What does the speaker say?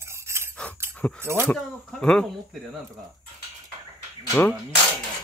いや、ワンチャン紙を持ってりゃなんとか。うん。見ながら。